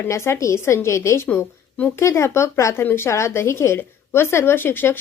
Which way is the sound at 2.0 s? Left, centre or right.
Left.